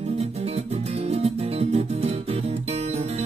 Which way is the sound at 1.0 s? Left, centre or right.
Right.